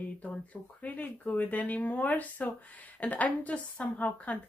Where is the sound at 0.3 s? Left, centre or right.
Left.